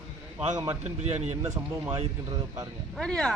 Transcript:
வாங்க, மட்டன் பிரியாணி என்ன சம்பவம் ஆகிருக்குன்றதை பாருங்கள். அப்படியா?